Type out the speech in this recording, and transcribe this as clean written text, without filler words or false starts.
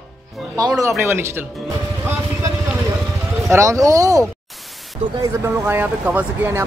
Pound होगा अपने को नीचे चल। हाँ, सीधा नहीं जाना यार, आराम से। ओ तो गाइस अभी हम लोग आए यहाँ पे कावासाकी, एंड यहाँ।